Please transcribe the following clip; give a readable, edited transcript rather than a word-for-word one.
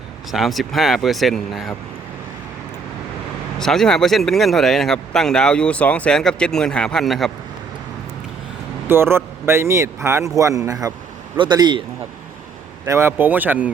35%นะครับ 35%เป็นเงินเท่าไหร่นะครับ ตั้งดาวอยู่200,000กับ75,000นะครับ ตัวรถใบมีดผานพวนนะครับโรตารี่นะครับ แต่ว่าโปรโมชั่น